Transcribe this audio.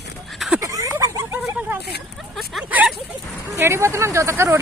ఏడిపోతున్నాం జ్యోతక్క? Road.